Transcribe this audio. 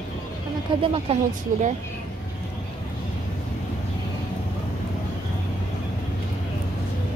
Ah, mas cadê macarrão desse lugar?